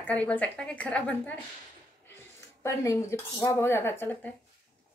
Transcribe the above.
नहीं बोल सकता कि खराब बनता है, पर नहीं, मुझे पोहा बहुत ज़्यादा अच्छा लगता है।